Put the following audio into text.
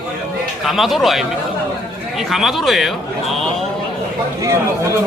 가마도로 아닙니까? 이 가마도로예요? 아. 이게 뭐.